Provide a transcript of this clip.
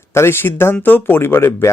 তার এই সিদ্ধান্ত পরিবারে।